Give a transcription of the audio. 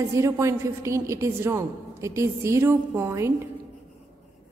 0.15, it is wrong. It is 0.